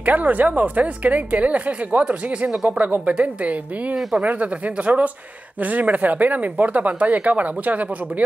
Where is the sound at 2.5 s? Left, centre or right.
Centre.